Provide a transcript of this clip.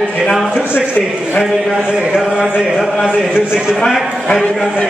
Now 260, 260 back.